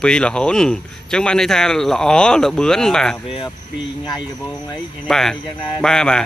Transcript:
2រហូតអញ្ចឹងបានន័យថាល្អល្បឿនបាទ វា2ថ្ងៃដំបូងអី បាទ អីចឹងដែរ។ បាទ។